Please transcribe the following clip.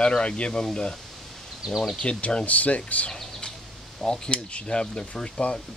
That or I give them to, you know, when a kid turns 6. All kids should have their first pot.